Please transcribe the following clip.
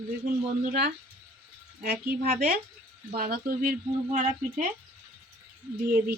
দেখুন বন্ধুরা, একইভাবে বাঁধাকপির পুর ভরা পিঠে দিয়ে দিচ্ছি।